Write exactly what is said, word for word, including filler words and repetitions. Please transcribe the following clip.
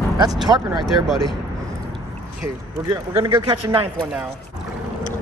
That's a tarpon right there, buddy. Okay, we're gonna, we're gonna go catch a ninth one now.